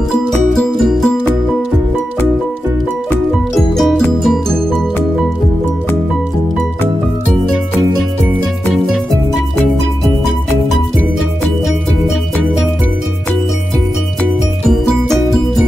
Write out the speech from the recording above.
(no speech)